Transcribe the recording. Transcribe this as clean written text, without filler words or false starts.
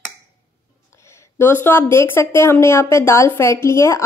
दोस्तों आप देख सकते हैं हमने यहाँ पे दाल फेंट ली है।